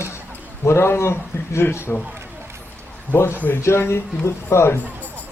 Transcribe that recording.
Moralną i fizyczną. Bądźmy dzielni i wytrwali.